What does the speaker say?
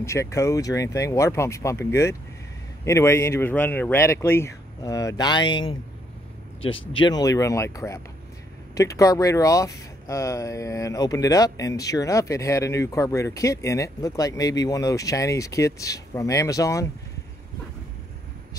Check codes or anything. Water pump's pumping good. Anyway, engine was running erratically, dying, just generally run like crap. Took the carburetor off and opened it up, and sure enough, it had a new carburetor kit in it. Looked like maybe one of those Chinese kits from Amazon.